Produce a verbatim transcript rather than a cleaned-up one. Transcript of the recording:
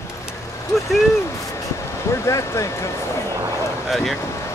Woohoo! Where'd that thing come from? Out here.